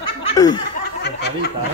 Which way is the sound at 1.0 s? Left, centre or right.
Left.